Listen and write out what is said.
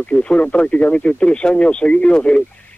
Que fueron prácticamente 3 años seguidos de